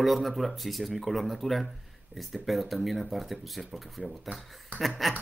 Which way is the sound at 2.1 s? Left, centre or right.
Right.